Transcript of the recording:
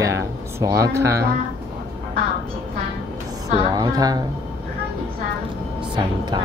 山跤，山跤，三甲。